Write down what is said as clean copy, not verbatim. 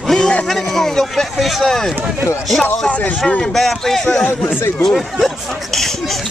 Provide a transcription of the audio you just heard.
Me want honeycomb, your fat face ass. Shot, shot, the Sherman bad face ass. Say boo.